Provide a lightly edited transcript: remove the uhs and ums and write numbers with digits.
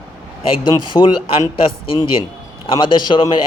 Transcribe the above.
একদম ফুল untouch engine. আমাদের শোরুমের।